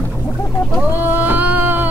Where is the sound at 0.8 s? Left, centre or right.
Right.